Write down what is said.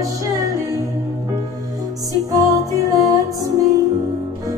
שלי, סיפרתי לעצמי.